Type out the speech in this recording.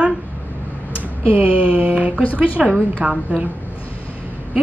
E questo qui ce l'avevo in camper.